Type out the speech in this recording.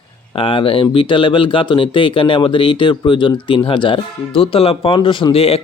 আর beta level গাঁথনিতে এখানে আমাদের ইটের প্রয়োজন 3000। দোতলা ফাউন্ডেশন দিয়ে এক